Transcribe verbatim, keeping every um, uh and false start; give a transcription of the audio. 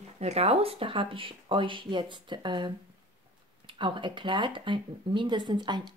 Raus, da habe ich euch jetzt äh, auch erklärt, ein, mindestens ein